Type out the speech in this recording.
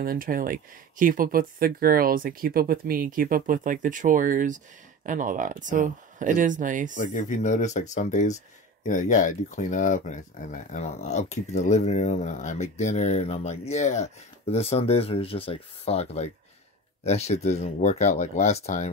And then trying to like keep up with the girls and keep up with me, keep up with like the chores and all that. So it is nice. Like if you notice, like some days, you know, yeah, I do clean up and I'm upkeeping the living room and I make dinner and I'm like, yeah. But there's some days where it's just like, fuck, like that shit doesn't work out like last time.